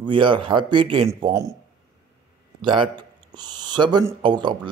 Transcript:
We are happy to inform that 7 out of